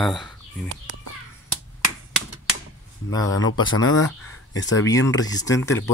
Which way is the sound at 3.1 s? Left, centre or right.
Centre.